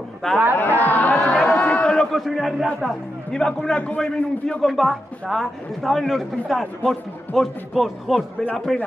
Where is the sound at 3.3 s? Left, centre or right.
Centre.